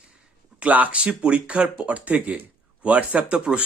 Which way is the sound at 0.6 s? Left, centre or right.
Right.